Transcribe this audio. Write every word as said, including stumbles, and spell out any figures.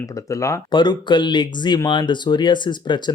பயன்படுத்தலாம். பருக்கள், எக்ஸிமா, இந்த சொரியாசிஸ் பிரச்சனை.